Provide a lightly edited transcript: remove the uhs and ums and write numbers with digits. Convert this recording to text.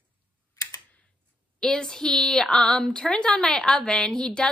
Is he turns on my oven. He